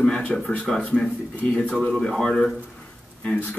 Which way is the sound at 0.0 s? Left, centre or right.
Centre.